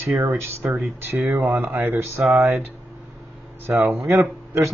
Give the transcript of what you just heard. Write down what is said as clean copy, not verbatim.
Here, which is 32 on either side. So there's